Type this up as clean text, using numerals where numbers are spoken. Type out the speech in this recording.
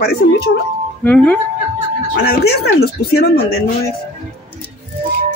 Parece mucho, ¿no? A lo mejor hasta los pusieron donde no es.